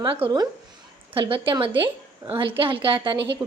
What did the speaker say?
करून खलबत्त्यामध्ये हलक्या हलक्या हाताने हे.